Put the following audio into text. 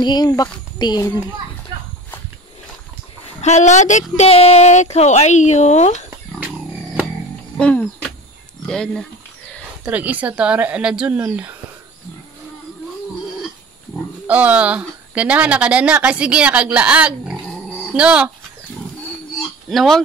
Yung baktin. Hello, Dek Dek! How are you? Diyan na. Tarag isa to, ara na dyan nun. Oh, ganahan na kadana kasi sige nakaglaag. No. Nawang.